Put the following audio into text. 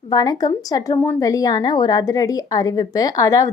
வணக்கம். சற்று முன் வெளியான ஒரு அதிரடி அறிவிப்பு. அதாவது